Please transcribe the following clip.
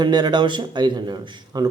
12 ಅಂಶ, 5 12 ಅಂಶ.